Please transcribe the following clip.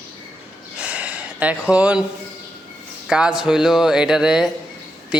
এখন কাজ হইল এটারে।